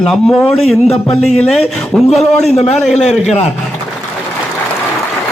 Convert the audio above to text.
நம்மோடு இந்த பள்ளியிலே உங்களோடு இந்த மேடையிலே இருக்கிறார்.